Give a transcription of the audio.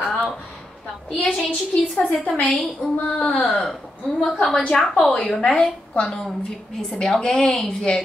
E a gente quis fazer também uma cama de apoio, né? Quando receber alguém, vier.